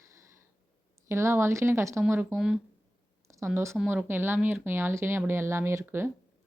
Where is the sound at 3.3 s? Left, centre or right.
Right.